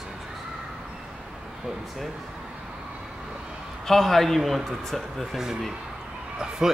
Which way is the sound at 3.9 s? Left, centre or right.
Centre.